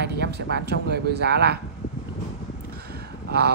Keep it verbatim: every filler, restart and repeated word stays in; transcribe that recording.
Thì em sẽ bán cho người với giá là.